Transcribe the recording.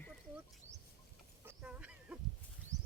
Put, put.